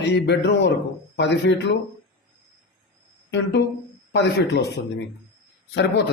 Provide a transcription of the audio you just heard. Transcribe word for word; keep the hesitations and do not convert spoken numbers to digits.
ఈ బెడ్రూమ్ వరకు పది ఫీట్లు ఇంటూ పది ఫీట్లు వస్తుంది, మీకు సరిపోతుంది.